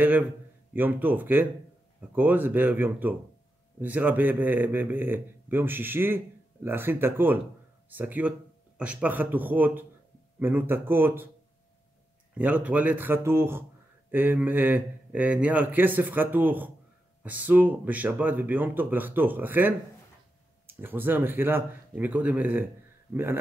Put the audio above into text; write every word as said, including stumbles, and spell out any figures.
בערב יום טוב, כן? הכל זה בערב יום טוב. סליחה, ב- ב- ב- ב- ביום שישי להכין את הכל. שקיות אשפה חתוכות, מנותקות, נייר טואלט חתוך, נייר כסף חתוך. אסור בשבת וביום טוב לחתוך. לכן, אני חוזר מחילה מקודם איזה.